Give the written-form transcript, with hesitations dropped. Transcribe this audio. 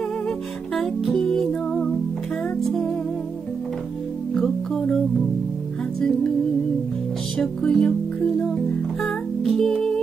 秋の風、心も弾む食欲の秋。